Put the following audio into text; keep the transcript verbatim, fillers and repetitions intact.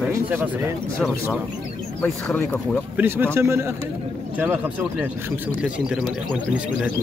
صفر سبعة صفر سبعة. الله يسخر لك أخويا. بالنسبة للثمن أخي؟ الثمن خمسة وثلاثين. خمسة وثلاثين درهم الاخوان بالنسبة لهذا.